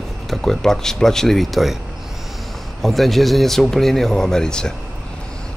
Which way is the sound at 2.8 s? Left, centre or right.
Centre.